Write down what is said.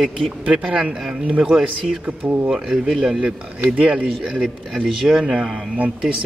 Qui prépare un numéro de cirque pour aider à les jeunes à monter.